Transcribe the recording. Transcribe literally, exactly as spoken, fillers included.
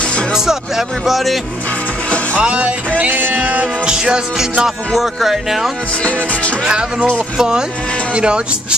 What's up, everybody? I am just getting off of work right now, having a little fun, you know, just.